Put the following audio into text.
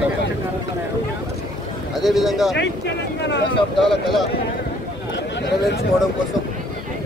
అదేవిధంగా దశాబ్దాల కళ నెరవేర్చుకోవడం కోసం.